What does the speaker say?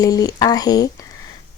आहे.